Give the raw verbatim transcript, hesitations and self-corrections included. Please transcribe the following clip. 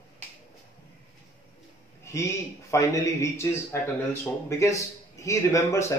He finally reaches at Anil's home because he remembers.